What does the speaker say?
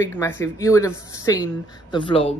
Big massive, you would have seen the vlog.